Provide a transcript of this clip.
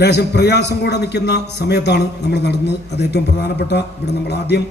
ലേശം പ്രയാസം കൂടെ നിൽക്കുന്ന സമയത്താണ് നമ്മൾ നടന്നത്. അത് ഏറ്റവും പ്രധാനപ്പെട്ട ഇവിടെ നമ്മൾ ആദ്യം.